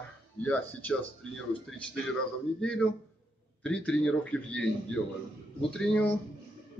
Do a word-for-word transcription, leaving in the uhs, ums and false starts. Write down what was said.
Я сейчас тренируюсь три-четыре раза в неделю, три тренировки в день делаю. Утреннюю,